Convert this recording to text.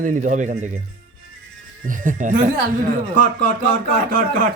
নিতে হবে এখান থেকে। Cut cut cut cut cut cut.